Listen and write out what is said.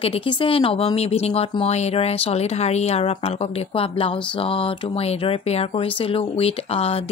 দেখিছে, নৱমী ইভিনিঙত মই এইদৰে চলিড শাৰী আৰু আপোনালোকক দেখুওৱা ব্লাউজটো মই এইদৰে পেয়াৰ কৰিছিলোঁ উইথ।